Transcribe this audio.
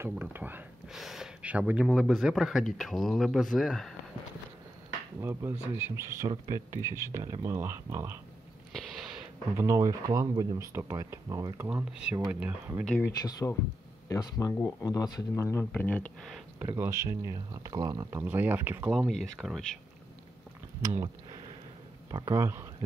Братва. Сейчас будем ЛБЗ проходить. ЛБЗ. ЛБЗ 745 тысяч дали. Мало, мало. В новый в клан будем вступать. Новый клан. Сегодня в 9 часов я смогу в 21:00 принять приглашение от клана. Там заявки в клан есть, короче. Вот. Пока.